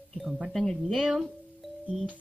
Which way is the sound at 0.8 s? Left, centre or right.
Centre.